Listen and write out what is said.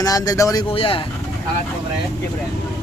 100 daw ni kuya. Angat ko, pre. Sige, pre.